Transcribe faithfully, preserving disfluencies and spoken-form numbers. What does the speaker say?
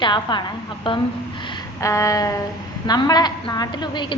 സ്റ്റാഫാണ്. അപ്പം നമ്മളെ നാട്ടിലുപയോഗിക്കുന്ന.